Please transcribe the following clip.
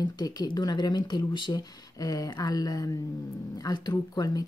Che dona veramente luce al trucco, al make.